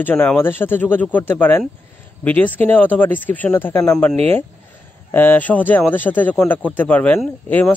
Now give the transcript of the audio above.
জন্য আমাদের সাথে যোগাযোগ করতে পারেন। ভিডিও স্ক্রিনে অথবা ডিসক্রিপশনে থাকা নাম্বার নিয়ে সহজে আমাদের সাথে কন্ট্যাক্ট করতে পারবেন। এই মাছ।